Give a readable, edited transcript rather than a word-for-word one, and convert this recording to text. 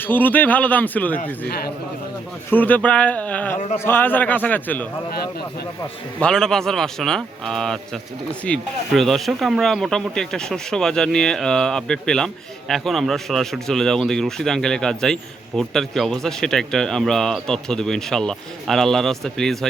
শুরুতেই ভালো দাম ছিল দেখতেছি, শুরুতে প্রায় 6,000-এর কাছাকাছি ছিল। ভালোটা 5,500 না? আচ্ছা আচ্ছা, ঠিক আছে। প্রিয় দর্শক, আমরা মোটামুটি একটা শস্য বাজার নিয়ে আপডেট পেলাম। এখন আমরা সরাসরি চলে যাবো দেখি রশিদ আঙ্কেলের কাছে যাই, ভুট্টার কী অবস্থা সেটা একটা আমরা তথ্য দেবো ইনশাল্লাহ। আর আল্লাহর রাস্তায় প্লিজ ভাই।